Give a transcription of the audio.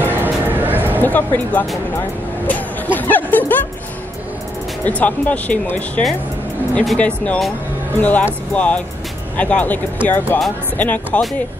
Look how pretty black women are. We're talking about Shea Moisture. If you guys know from the last vlog, I got like a PR box and I called it.